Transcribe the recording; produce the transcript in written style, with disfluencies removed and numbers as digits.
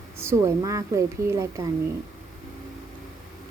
สวยมากเลยพี่รายการนี้